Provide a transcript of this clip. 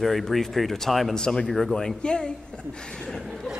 Very brief period of time, and some of you are going, yay!